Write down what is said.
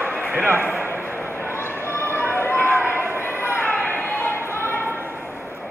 Era.